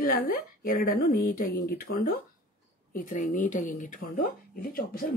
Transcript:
ಇಲ್ಲಾಂದರೆ ಎರಡನ್ನು ನೀಟಾಗಿ ಹಿಂಗೆ ಇಟ್ಕೊಂಡು, ಈ ಥರ ನೀಟಾಗಿ ಹಿಂಗೆ ಇಟ್ಕೊಂಡು ಇಲ್ಲಿ ಚಾಪೀಸಲ್ಲಿ.